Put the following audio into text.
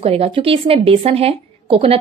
करेगा, क्योंकि इसमें बेसन है, कोकोनट।